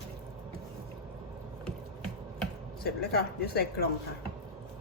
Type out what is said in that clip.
เสร็จแล้วค่ะ เดี๋ยวใส่กล่องค่ะ